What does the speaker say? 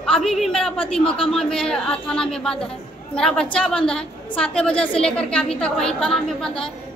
अभी भी मेरा पति मोकदमा में थाना में बंद है, मेरा बच्चा बंद है, 7 बजे से लेकर के अभी तक वही थाना में बंद है।